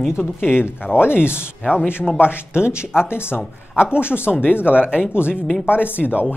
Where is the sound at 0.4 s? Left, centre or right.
Left.